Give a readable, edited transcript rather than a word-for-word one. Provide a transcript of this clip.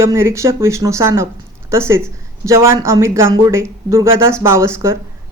निरीक्षक विष्णू सानप तसेच जवान अमित गांगुर्डे, दुर्गादास बावस्कर.